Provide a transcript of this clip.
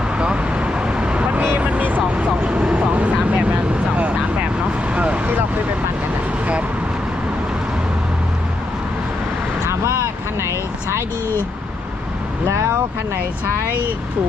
เนาะ มันมีสองสามแบบนะสองสามแบบเนาะ เออ ที่เราเคยไปปั่นกันนะครับ ถามว่าคันไหนใช้ดี แล้วคันไหนใช้ถูก